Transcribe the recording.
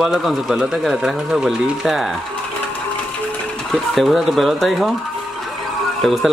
Jugando con su pelota que le trajo su abuelita. ¿Te gusta tu pelota, hijo? ¿Te gusta?